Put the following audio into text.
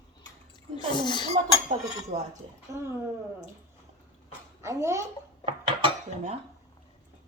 승찬이는 토마토 스파게티 좋아하지? 아니. 그러면?